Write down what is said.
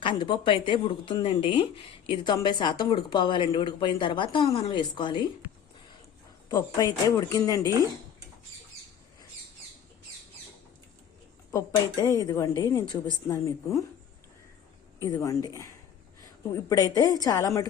కందిపప్పు అయితే ఉడుకుతుందండి. ఇది 90% ఉడికిపోవాలండి. ఉడికిపోయిన తర్వాత మనం వేసుకోవాలి. పప్పు అయితే ఉడికిందండి. పప్పు అయితే ఇదిగోండి, నేను చూపిస్తున్నాను మీకు. ఇదిగోండి, ఇప్పుడైతే చాలా మటుకు.